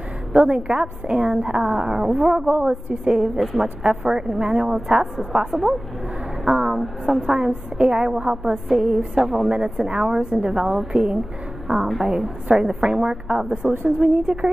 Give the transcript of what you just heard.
Building Grapps, and our overall goal is to save as much effort and manual tasks as possible. Sometimes AI will help us save several minutes and hours in developing by starting the framework of the solutions we need to create.